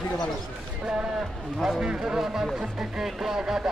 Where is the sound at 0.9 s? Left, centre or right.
Right.